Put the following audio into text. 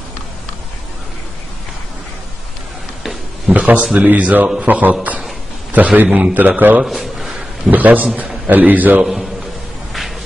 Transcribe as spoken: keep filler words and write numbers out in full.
بقصد الإيذاء فقط، تخريب الممتلكات بقصد الإيذاء.